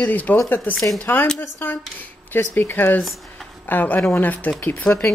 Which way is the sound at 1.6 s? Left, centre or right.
Left.